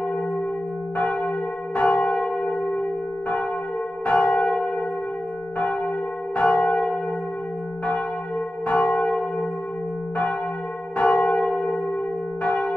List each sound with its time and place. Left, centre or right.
0.9 s church bell: left
4.0 s church bell: left
6.3 s church bell: left
8.6 s church bell: centre
11.0 s church bell: centre